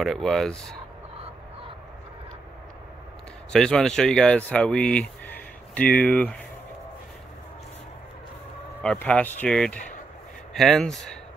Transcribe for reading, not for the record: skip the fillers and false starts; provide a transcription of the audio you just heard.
What it was. So I just want to show you guys how we do our pastured hens.